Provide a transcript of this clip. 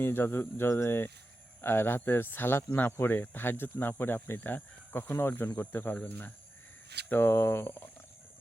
যত রাতের সালাত না পড়ে, তাহাজ্জুদ না পড়ে আপনি এটা কখনো অর্জন করতে পারবেন না। তো।